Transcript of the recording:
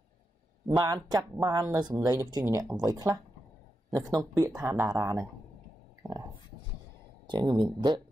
បានចាប់បាននៅសំឡេងនៃព្យញ្ជនៈអ្វីខ្លះនៅក្នុងពាក្យថាតារាហ្នឹង?អញ្ចឹងមាន the។